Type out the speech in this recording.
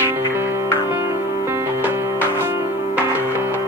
(no speech)